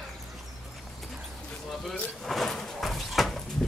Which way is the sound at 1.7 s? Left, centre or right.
Centre.